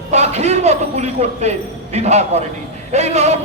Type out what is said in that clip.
পাখির মতো গুলি করতে দ্বিধা করেনি। এই।